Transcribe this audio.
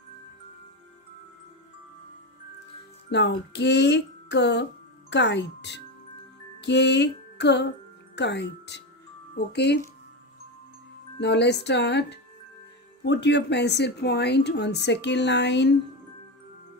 Now K, K, kite. K, K, kite. Okay. Now let's start. Put your pencil point on second line.